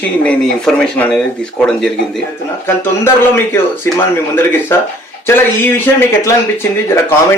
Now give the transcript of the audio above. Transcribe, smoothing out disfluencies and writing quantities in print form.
నేను ఇన్ఫర్మేషన్ అనేది తీసుకోవడం జరిగింది. కానీ తొందరలో మీకు సినిమాని మీ ముందరికి ఇస్తా. చాలా ఈ విషయం మీకు ఎట్లా అనిపించింది జర కామెంట్.